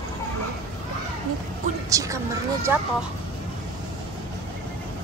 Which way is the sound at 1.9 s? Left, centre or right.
Centre.